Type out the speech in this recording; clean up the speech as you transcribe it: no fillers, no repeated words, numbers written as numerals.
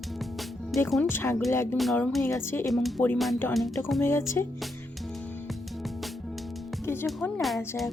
দেখুন শাকগুলো একদম নরম হয়ে গেছে এবং পরিমাণটা অনেকটা কমে গেছে। কিছুক্ষণ নাড়াচাড়া।